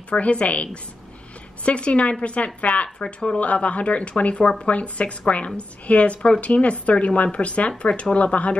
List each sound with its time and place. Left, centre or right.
0.2 s speech: left
3.0 s speech: left
3.3 s speech: left
4.6 s speech: left